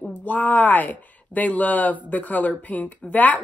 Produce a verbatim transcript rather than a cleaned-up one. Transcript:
Why they love the color pink. That